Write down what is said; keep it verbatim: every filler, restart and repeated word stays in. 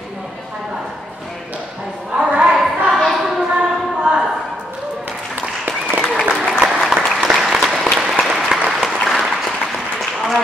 High five. All right, stop. Let's give them a round of applause. All right.